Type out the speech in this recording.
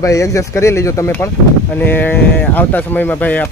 ભાઈ એડજસ્ટ કરી લેજો તમે પણ. અને આવતા સમયમાં ભાઈ.